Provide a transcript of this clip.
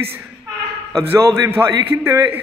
Absorb the impact, you can do it.